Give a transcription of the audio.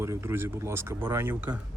Друзі, будь ласка, Баранівка.